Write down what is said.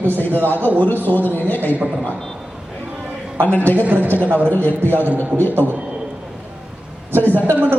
செய்ததாக ஒரு சோதனையிலே கைப்பற்றினார். அண்ணன் ஜெகத் ரட்சகன் அவர்கள் எம்பியாக இருக்கக்கூடிய தொகுதி. சரி, சட்டமன்ற